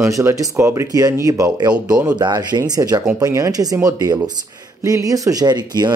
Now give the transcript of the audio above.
Angela descobre que Aníbal é o dono da agência de acompanhantes e modelos. Lili sugere que